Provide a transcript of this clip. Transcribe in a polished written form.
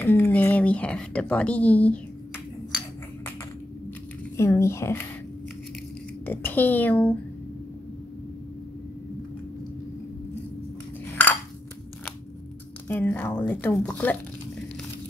And there we have the body, and we have the tail, and our little booklet.